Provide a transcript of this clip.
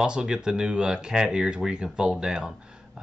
Also get the new cat ears where you can fold down.